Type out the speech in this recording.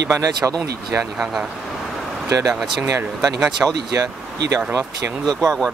一般在桥洞底下，你看看这两个青年人，但你看桥底下一点什么瓶子罐罐。